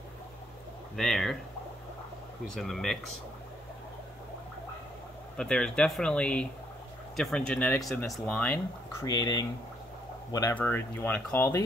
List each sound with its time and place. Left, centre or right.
0.9 s speech: centre
2.5 s speech: centre
5.4 s speech: centre
9.0 s speech: centre